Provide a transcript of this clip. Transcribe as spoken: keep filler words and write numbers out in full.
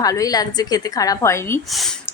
ভালোই লাগছে খেতে, খারাপ হয়নি।